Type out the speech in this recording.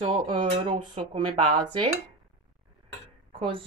Rosso come base, così.